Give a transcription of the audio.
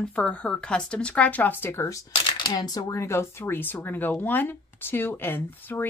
For her custom scratch off stickers. And so we're going to go 3. So we're going to go 1, 2, and 3.